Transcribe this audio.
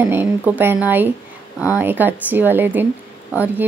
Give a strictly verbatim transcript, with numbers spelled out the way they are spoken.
मैंने इनको पहनाई एकादशी वाले दिन। और ये।